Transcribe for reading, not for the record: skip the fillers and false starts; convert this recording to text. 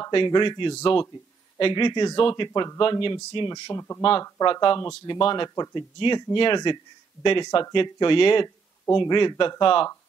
E ngriti Zoti. E ngriti Zoti për të dhënë një mësim shumë të madh për ata muslimanë, për të gjithë njerëzit derisa të jetë kjo jetë, u ngrit dhe tha.